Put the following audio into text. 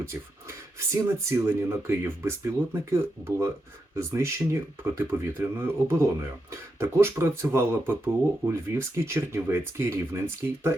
Всі націлені на Київ безпілотники були знищені протиповітряною обороною. Також працювала ППО у Львівській, Чернівецькій, Рівненській та